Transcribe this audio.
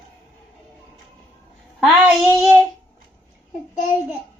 हा, ये ये.